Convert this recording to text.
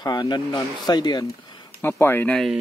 พาหนอนไส้เดือนมาปล่อยใน